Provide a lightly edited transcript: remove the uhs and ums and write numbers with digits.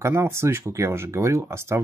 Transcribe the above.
Канал. Ссылочку, как я уже говорил, оставлю.